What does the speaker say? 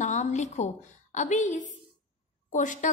नाम लिखो। अभी इस कोष्टक।